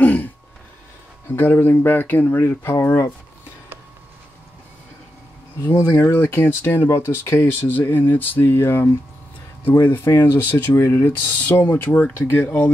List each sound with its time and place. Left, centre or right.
0.0 s a sound: left
1.3 s speech: left
5.9 s speech: left
6.9 s speech: left
7.5 s speech: left
10.8 s speech: left
11.2 s speech: left
11.5 s speech: left